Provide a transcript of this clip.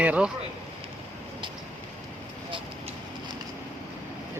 Pero.